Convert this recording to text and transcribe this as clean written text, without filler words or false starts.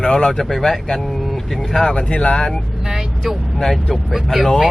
แล้วเราจะไปแวะกันกินข้าวกันที่ร้าน นายจุก นายจุกเป็ดพะโล้